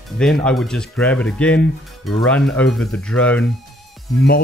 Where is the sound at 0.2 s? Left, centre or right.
Centre.